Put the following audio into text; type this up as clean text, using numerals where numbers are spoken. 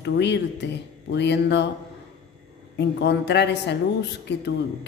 Construirte, pudiendo encontrar esa luz que